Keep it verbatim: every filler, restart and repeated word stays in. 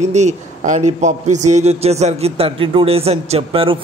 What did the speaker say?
And ఈ puppies age వచ్చేసరికి thirty two days అని చెప్పారు.